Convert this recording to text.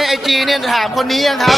IG เนี่ยถามคนนี้ยังครับ